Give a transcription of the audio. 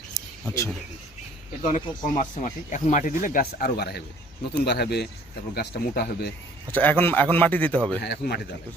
আচ্ছা, এটা অনেক কম আসছে মাটি, এখন মাটি দিলে গাছ আরো বাড়াবে, নতুন বাড়াবে, তারপর গাছটা মোটা হবে। আচ্ছা, এখন এখন মাটি দিতে হবে। হ্যাঁ, এখন মাটি দেওয়া লাগবে।